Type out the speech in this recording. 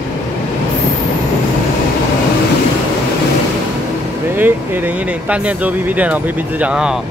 011010单电做 PP 电容 PP 之讲号。